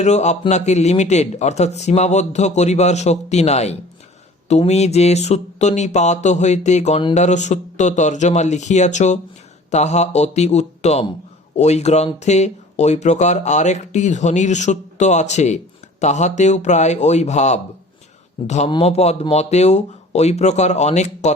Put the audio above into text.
আপনাকে লিমিটেড অর্থাৎ সীমাবদ্ধ করিবার শক্তি নাই। তুমি যে সুত্তনিপাত হইতে গণ্ডার সুত্ত তর্জমা লিখিয়াছ, তাহা অতি উত্তম। ওই গ্রন্থে ওই প্রকার আর একটি ধ্বনির সূত্র আছে, তাহাতেও প্রায় ওই ভাব। ধম্মপদ মতেও ওই প্রকার অনেক।